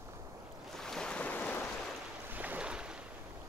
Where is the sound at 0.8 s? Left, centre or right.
Centre.